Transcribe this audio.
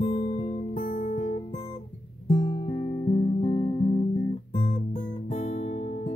(no speech)